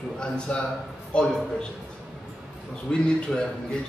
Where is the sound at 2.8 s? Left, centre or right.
Centre.